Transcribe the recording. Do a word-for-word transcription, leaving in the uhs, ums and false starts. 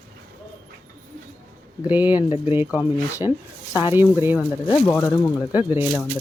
Grey and grey combination. சாரியும் grey வந்துடுது, பார்டரும் உங்களுக்கு கிரேல வந்துடுது.